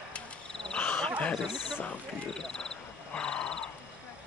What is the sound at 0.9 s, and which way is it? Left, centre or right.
Wild animals, left.